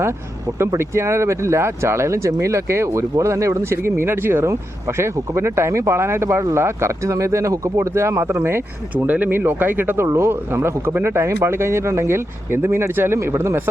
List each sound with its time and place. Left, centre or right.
0.6 s speech: right
9.0 s speech: right